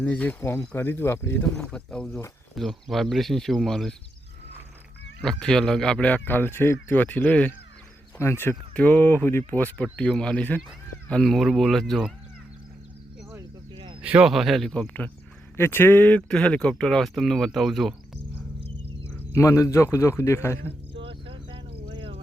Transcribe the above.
અને જે કોમ કર્યું હતું આપણે એ તમને બતાવું. જો જો, વાઇબ્રેશન શું મારે છે આખી અલગ. આપણે આ કાલ છે ત્યાંથી લઈ અને છેક ત્યો સુધી પોસ્ટ પટ્ટીઓ મારી છે અને મોર બોલે છે. જો, શો હ હેલિકોપ્ટર એ છેક તો હેલિકોપ્ટર આવે છે, તમને બતાવું. જો, મને જોખું જોખું દેખાય છે.